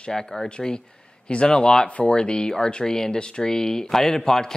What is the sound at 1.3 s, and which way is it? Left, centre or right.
Speech, left.